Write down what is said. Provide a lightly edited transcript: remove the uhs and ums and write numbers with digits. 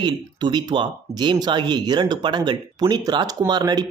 துவித்வா, James ஆகிய 2 படங்கள் புனித் ராஜ்குமார் நடிப்பில்.